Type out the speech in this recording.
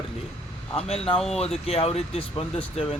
ಬರಲಿ, ಆಮೇಲೆ ನಾವು ಅದಕ್ಕೆ ಯಾವ ರೀತಿ ಸ್ಪಂದಿಸ್ತೇವೆ.